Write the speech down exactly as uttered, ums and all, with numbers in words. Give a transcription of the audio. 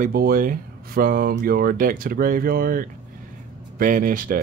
Boy from your deck to the graveyard. Banish that.